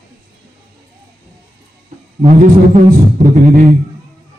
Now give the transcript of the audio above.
माजी सरपंच प्रतिनिधी.